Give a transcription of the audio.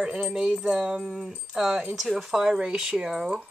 And I made them into a 5 ratio.